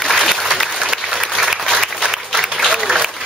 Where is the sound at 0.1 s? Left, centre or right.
Centre.